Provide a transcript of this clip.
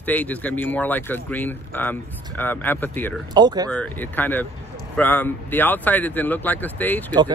Stage is going to be more like a green amphitheater. Okay. Where it kind of, from the outside, it didn't look like a stage because